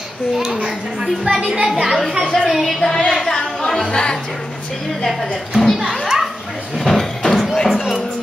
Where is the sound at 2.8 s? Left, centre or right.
Centre.